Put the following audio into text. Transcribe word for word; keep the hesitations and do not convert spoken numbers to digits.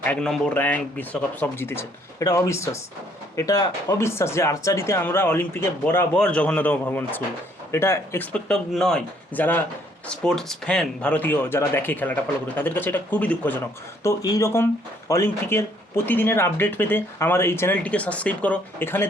এক নম্বর র্যাঙ্ক, বিশ্বকাপ সব জিতেছে। এটা অবিশ্বাস, এটা অবিশ্বাস যে আর্চারিতে আমরা অলিম্পিকে বরাবর জঘন্যতম পারফরমেন্স করি। এটা এক্সপেক্টেড নয়। যারা স্পোর্টস ফ্যান, ভারতীয় যারা দেখে খেলাটা ফলো করে, তাদের কাছে এটা খুবই দুঃখজনক। তো এই রকম অলিম্পিকের প্রতিদিনের আপডেট পেতে আমার এই চ্যানেলটিকে সাবস্ক্রাইব করো। এখানে।